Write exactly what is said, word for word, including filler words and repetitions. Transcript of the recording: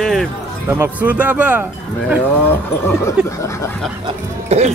אתה מבסוט, אבא? מאוד.